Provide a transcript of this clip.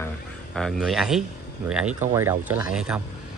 người ấy có quay đầu trở lại hay không.